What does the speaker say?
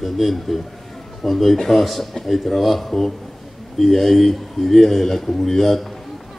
Intendente. Cuando hay paz, hay trabajo y hay idea de la comunidad.